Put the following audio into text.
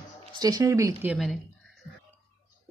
Stationery भी लिख दिया मैंने।